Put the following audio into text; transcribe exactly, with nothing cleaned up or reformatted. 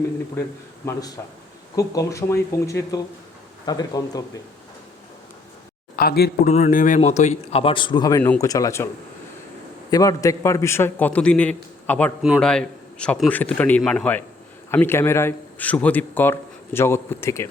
মেদিনীপুরের মানুষরা। খুব কম সময়েই পৌঁছে যেত তাদের গন্তব্যে। আগের পুরনো নিয়মের মতোই আবার শুরু হবে নৌকো চলাচল। এবার দেখবার বিষয় কতদিনে আবার পুনরায় স্বপ্ন সেতুটা নির্মাণ হয়। আমি ক্যামেরায় শুভদীপ কর, জগৎপুর থেকে।